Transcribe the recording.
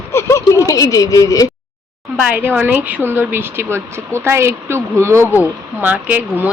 এই যে এই যে এই যে বাইরে অনেক সুন্দর বৃষ্টি পড়ছে, কোথায় একটু ঘুমোবো, মাকে ঘুমো।